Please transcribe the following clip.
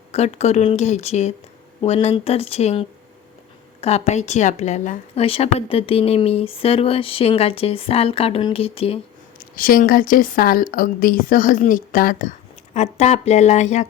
Cut करून घ्यायची आहेत व नंतर शेंग कापायची आपल्याला. अशा पद्धतीने मी सर्व शेंगाचे साल काढून घेते. शेंगाचे साल अगदी सहज निघतात. आता आपल्याला ह्या.